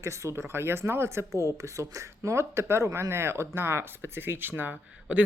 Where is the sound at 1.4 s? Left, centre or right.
Right.